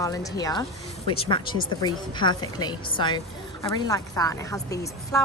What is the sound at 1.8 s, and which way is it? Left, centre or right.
Speech, centre.